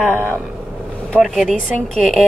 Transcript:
Porque dicen que